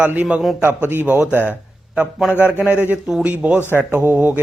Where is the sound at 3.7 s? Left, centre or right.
Right.